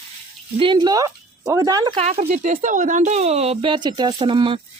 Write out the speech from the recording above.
దీంట్లో ఒక దాంట్లో కాకర చెట్టు వేస్తే ఒక దాంట్లో బేర చెట్టు వేస్తానమ్మా.